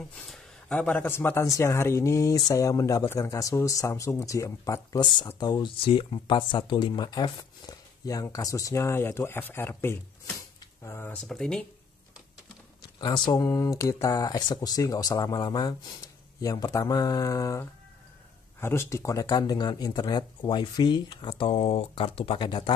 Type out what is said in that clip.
Pada kesempatan siang hari ini saya mendapatkan kasus Samsung J4 Plus atau J415F yang kasusnya yaitu FRP. Seperti ini. Langsung kita eksekusi, nggak usah lama-lama. Yang pertama harus dikonekkan dengan internet WiFi atau kartu pakai data.